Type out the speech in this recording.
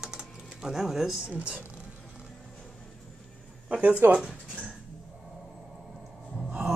Oh, now it is. Okay, let's go up.